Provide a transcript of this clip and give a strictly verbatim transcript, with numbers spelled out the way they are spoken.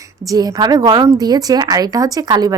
যেভাবে গরম দিয়েছে। আর এটা হচ্ছে কালীবাড়ি।